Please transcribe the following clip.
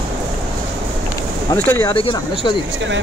अनुष्का जी यहाँ देखिए ना, अनुष्का जी।